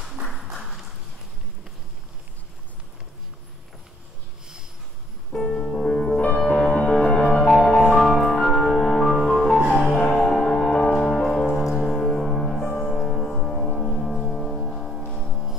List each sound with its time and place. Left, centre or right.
5.3 s music: centre
9.9 s music: centre